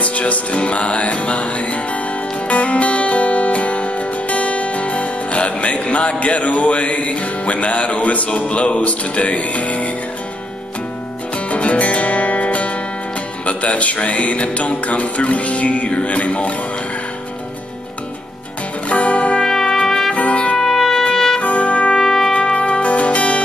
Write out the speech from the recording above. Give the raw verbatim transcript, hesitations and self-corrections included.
It's just in my mind. I'd make my getaway when that whistle blows today. But that train, it don't come through here anymore.